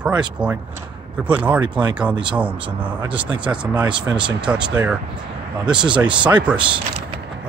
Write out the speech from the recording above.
Price point, they're putting HardiePlank on these homes, and I just think that's a nice finishing touch there. This is a cypress.